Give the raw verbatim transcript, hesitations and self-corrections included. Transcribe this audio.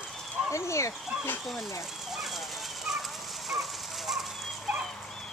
In here. You can't go in there.